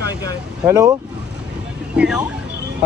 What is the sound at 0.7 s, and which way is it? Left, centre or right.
Speech, centre.